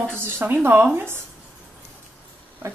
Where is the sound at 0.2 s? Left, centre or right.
Right.